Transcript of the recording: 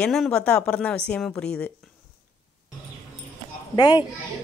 என்னன்னு பார்த்தா அப்புறம் தான் விஷயமே புரியுது. டேய்.